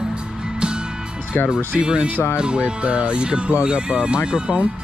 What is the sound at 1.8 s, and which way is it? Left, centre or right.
Speech, right.